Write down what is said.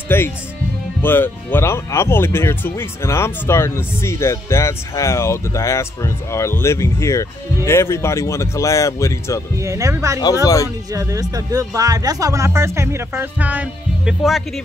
States. But I've only been here 2 weeks, and I'm starting to see that that's how the diasporans are living here. Yeah. Everybody want to collab with each other. Yeah, and everybody love on each other. It's a good vibe. That's why when I first came here the first time, before I could even